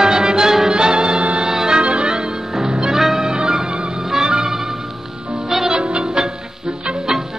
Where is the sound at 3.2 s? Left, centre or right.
Right; by 5.7 s centre.